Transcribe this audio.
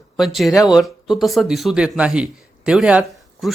पण चेहऱ्यावर तो तसं दिसू देत नाही. तेवढ्यात.